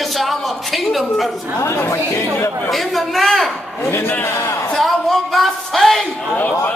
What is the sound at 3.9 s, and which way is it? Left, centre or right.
Speech, left.